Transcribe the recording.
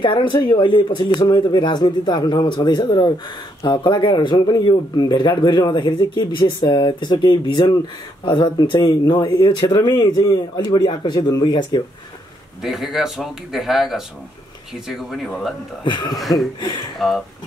कारण छ यो अहिले पछिल्लो समय तपाईँ राजनीति त आफ्नो ठाउँमा छँदैछ, तर कलाकारहरूसँग पनि यो भेटघाट गरिरहँदाखेरि चाहिँ के विशेष त्यस्तो केही भिजन अथवा चाहिँ न यो क्षेत्रमै चाहिँ अलि बढी आकर्षित हुनुभयो कि खास के हो? देखेका छौँ कि देखाएका छौँ, खिचेको पनि होला नि त।